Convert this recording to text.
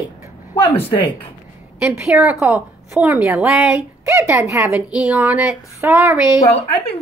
What mistake? Empirical formulae. That doesn't have an E on it. Sorry. Well, I've been